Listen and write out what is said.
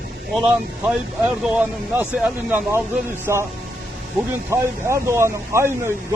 Olan Tayyip Erdoğan'ın nasıl elinden aldıysa bugün Tayyip Erdoğan'ın aynı.